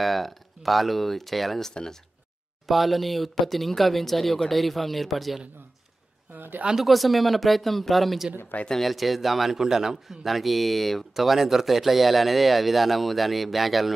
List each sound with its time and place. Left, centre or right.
0.0 s a man's voice: centre
1.7 s speech: centre
2.7 s a man's voice: centre
6.8 s a man's voice: centre
8.5 s speech: left
8.8 s a man's voice: centre